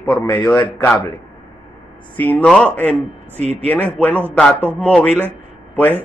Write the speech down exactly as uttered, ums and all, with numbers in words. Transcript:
Por medio del cable. Si no, en, si tienes buenos datos móviles, pues.